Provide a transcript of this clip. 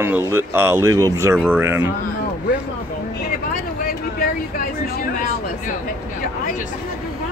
The Legal Observer in. Hey, by the way, we bear you guys no malice. Okay? No, I had to run.